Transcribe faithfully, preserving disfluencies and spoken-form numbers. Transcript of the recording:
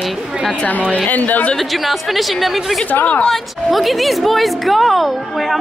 That's Emily. And those are the juveniles finishing. That means we get to go to lunch. Look at these boys go. Wait, I'm